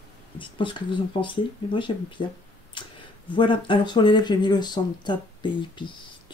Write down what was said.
Dites-moi ce que vous en pensez, mais moi j'aime bien. Voilà, alors sur les lèvres, j'ai mis le Santa Baby.